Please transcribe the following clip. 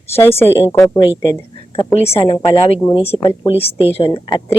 Shaisel Incorporated, Kapulisan ng Palauig Municipal Police Station at